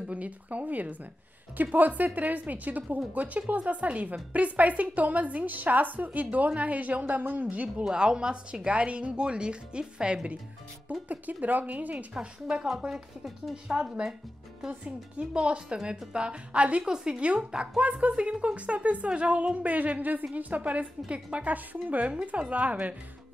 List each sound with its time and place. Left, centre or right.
0.1 s a woman's voice: right
7.4 s a woman's voice: right
7.8 s speech: centre
10.9 s a woman's voice: right
12.1 s speech: right
15.1 s speech: right
16.8 s speech: centre
17.2 s a woman's voice: right